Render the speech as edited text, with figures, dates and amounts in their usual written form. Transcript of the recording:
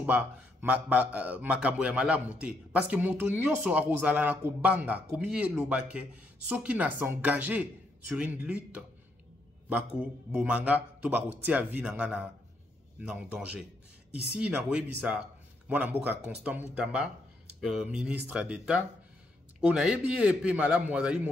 Makambo ya malamu te, parce que moto nyonso akozala na kobanga, komiyeloba ke soki na s'engage sur une lutte, bakoboma nga to bakotia vie na nga na danger. Ici nakoyebisa mwana mboka Constant Mutamba, ministre d'État oyo nayebi ye mpe malamu, azali.